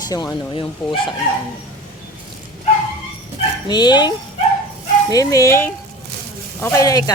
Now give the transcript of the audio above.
Yung ano, yung pusa na ano. Ming? Miming? Okay na ikaw?